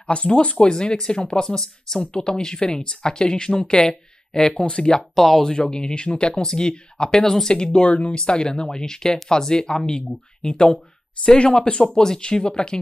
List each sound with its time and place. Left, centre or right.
0.0 s speech: left
5.1 s speech: centre